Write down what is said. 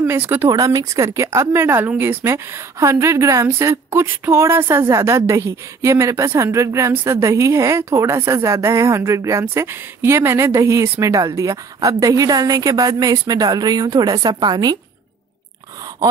मैं इसको थोड़ा मिक्स करके अब मैं डालूंगी इसमें 100 ग्राम से कुछ थोड़ा सा ज़्यादा दही। ये मेरे पास 100 ग्राम से दही है, थोड़ा सा ज़्यादा है 100 ग्राम से, ये मैंने दही इसमें डाल दिया। अब दही डालने के बाद मैं इसमें डाल रही हूँ थोड़ा सा पानी।